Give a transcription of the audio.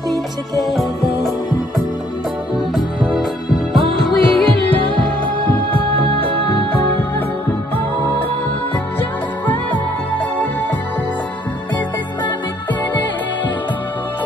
Be together. Are we in love or just friends? Is this my beginning?